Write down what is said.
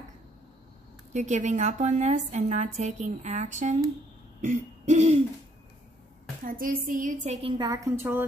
You're giving up on this and not taking action. I do see you taking back control